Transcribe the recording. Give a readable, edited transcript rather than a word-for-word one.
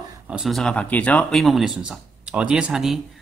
순서가 바뀌죠. 의문문의 순서. 어디에 사니?